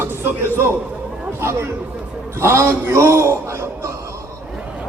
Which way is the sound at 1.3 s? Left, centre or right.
Right.